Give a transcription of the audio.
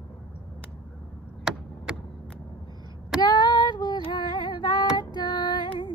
God, what have I done?